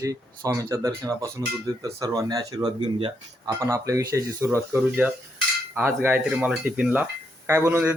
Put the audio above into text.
स्वामींच्या दर्शनापासूनच होते, तर सर्वांनी आशीर्वाद घेऊन घ्या. आपण आपल्या विषयाची सुरुवात करूया. आज गायत्री मला टिफिनला काय बनवून?